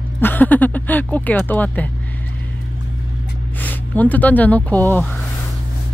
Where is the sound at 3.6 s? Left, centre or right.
Centre.